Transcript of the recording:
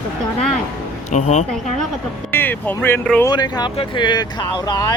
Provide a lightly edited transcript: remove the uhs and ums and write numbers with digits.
จกจอได้ อือฮะ แต่การลอกกระจก ที่ผมเรียนรู้นะครับก็คือข่าวร้าย